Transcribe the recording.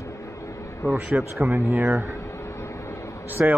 Little ships come in here, sail.